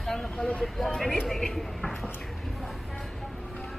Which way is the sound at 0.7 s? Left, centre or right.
Centre.